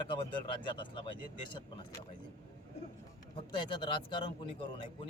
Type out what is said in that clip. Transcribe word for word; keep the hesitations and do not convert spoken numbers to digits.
बद्दल राज्यात असला पाहिजे, देशात पण असला पाहिजे. फक्त याच्यात राजकारण कोणी करू नये कोणी.